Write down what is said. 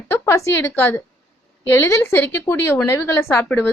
பசி எடுக்காது. எளிதில் செரிக்கக்கூடிய உணவுகளை சாப்பிடுவது.